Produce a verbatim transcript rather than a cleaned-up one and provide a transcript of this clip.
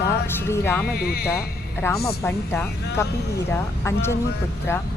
ಶ್ರೀರಾಮದೂತ, ರಾಮಭಂಟ, ಕಪಿವೀರ, Anjaniputra.